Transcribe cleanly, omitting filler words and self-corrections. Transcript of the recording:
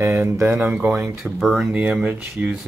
And then I'm going to burn the image using